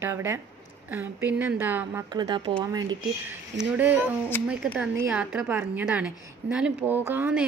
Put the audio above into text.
അവിടെ. പിന്നെന്താ, മക്കളിതാ പോകാൻ വേണ്ടിയിട്ട് എന്നോട് ഉമ്മയൊക്കെ തന്ന് യാത്ര പറഞ്ഞതാണ്. എന്നാലും പോകാൻ.